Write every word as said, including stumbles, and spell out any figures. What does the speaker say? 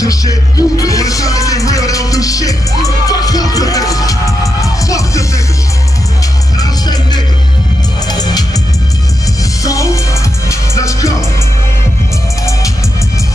Shit. But when it's time to get real, they don't do shit. Fuck them niggas. Fuck them niggas. And I say nigga. So, let's go.